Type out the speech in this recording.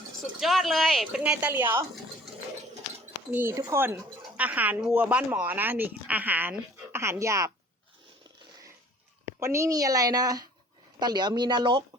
สุดยอดเลย เป็นไงตาเหลียว นี่ทุกคนอาหารวัวบ้านหมอนะนี่ อาหารหยาบ วันนี้มีอะไรนะตาเหลียวมีนรก